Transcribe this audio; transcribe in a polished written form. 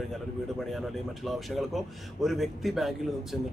കഴിഞ്ഞാൽ ഒരു വീട് പണിയാനോ അല്ലെങ്കിൽ മറ്റുള്ള ആവശ്യങ്ങൾക്കോ ഒരു വ്യക്തി ബാങ്കിൽ ചെന്നിട്ട്.